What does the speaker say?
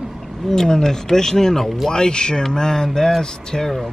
And especially in a white shirt, man, that's terrible.